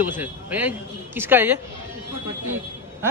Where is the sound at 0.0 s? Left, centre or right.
Centre.